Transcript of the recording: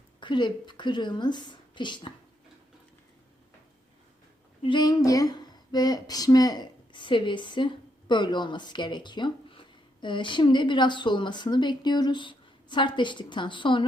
Krep kırığımız pişti. Rengi ve pişme seviyesi böyle olması gerekiyor. Şimdi biraz soğumasını bekliyoruz. Sertleştikten sonra.